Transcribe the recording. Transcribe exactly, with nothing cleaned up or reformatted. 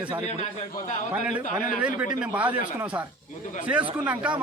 Sir ఇప్పుడు పన్నెండు పన్నెండు వేలు పెట్టి మేము బాగా చేసుకున్నాం సార్. చేసుకున్నాక.